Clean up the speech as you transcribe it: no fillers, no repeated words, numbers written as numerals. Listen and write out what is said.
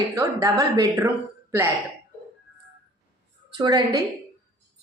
Double bedroom flat చూడండి.